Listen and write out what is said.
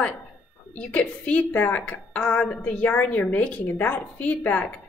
But you get feedback on the yarn you're making, and that feedback